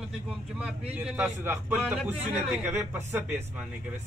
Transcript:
ته کوم چې ما پیژنې. تاسو د خپل تپوسونه ته کوي، په څه بیس باندې کوي؟